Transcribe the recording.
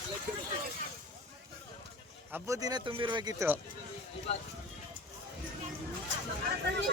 ಹಬ್ಬದ ದಿನ ತುಂಬಿರ್ಬೇಕಿತ್ತು.